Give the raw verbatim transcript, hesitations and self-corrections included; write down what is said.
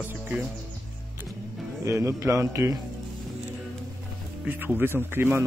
Ce que euh, notre plante puisse trouver son climat.